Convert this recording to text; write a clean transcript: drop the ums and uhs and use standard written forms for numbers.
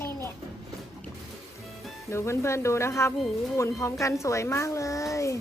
เนี่ย ดูเพื่อนๆดูนะคะหูหมุนพร้อมกันสวยมากเลย